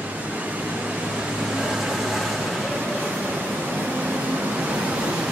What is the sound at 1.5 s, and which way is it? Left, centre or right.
Vehicle, centre.